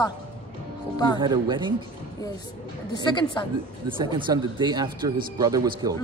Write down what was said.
You had a wedding? Yes. The second son. The second son, the day after his brother was killed.